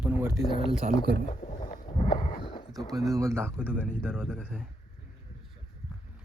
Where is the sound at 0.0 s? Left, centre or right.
Centre.